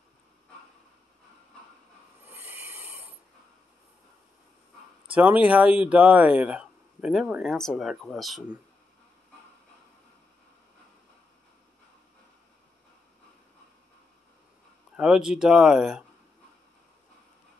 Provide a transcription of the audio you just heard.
Tell me how you died. They never answer that question. How did you die?